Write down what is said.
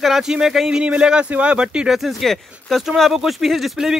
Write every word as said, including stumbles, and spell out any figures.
कराची में कहीं भी नहीं मिलेगा सिवाय भट्टी ड्रेसेस के। कस्टमर आपको कुछ पीसेस डिस्प्ले भी।